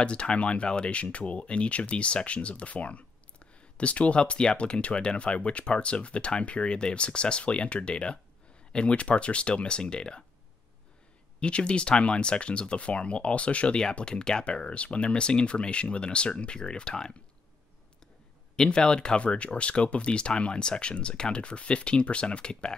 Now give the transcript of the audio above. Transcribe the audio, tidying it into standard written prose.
A timeline validation tool in each of these sections of the form. This tool helps the applicant to identify which parts of the time period they have successfully entered data and which parts are still missing data. Each of these timeline sections of the form will also show the applicant gap errors when they're missing information within a certain period of time. Invalid coverage or scope of these timeline sections accounted for 15% of kickbacks.